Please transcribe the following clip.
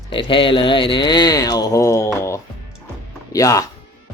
เท่ๆเลยเนี่ยโอ้โห ย่า